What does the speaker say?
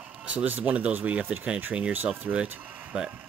So this is one of those where you have to kind of train yourself through it, but